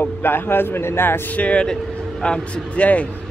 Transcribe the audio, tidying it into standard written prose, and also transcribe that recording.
My husband and I shared it today.